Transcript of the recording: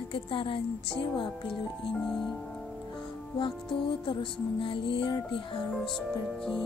Getaran jiwa pilu ini. Waktu terus mengalir, diharus pergi.